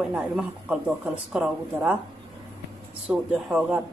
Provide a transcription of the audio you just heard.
Inaa ilmaha ku qaldo oo kale sokoraa ugu daraa, suu dee xoogaa.